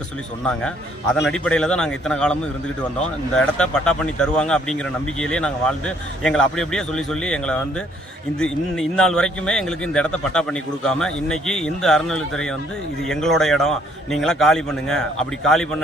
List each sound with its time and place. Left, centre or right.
1.2 s speech: centre